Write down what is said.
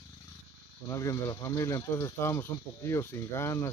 Con alguien de la familia. Entonces estábamos un poquillo sin ganas.